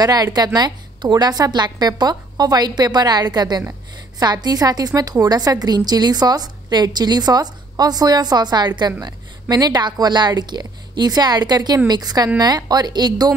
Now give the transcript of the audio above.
Add करना है, थोड़ा सा ब्लैक पेपर और white paper add कर देना है। साथ ही साथ इसमें थोड़ा सा green chilli sauce, red chilli sauce और soya sauce add करना है। मैंने डार्क वाला ऐड किया है। इसे ऐड करके मिक्स करना है और 1-2